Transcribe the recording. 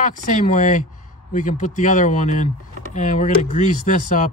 Same way, we can put the other one in, and we're gonna grease this up.